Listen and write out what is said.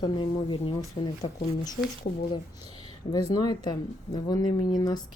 Неймовірні. Ось вони в такому мішочку були. Ви знаєте, вони мені наскільки.